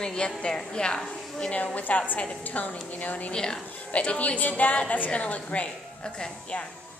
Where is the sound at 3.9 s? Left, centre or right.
Left.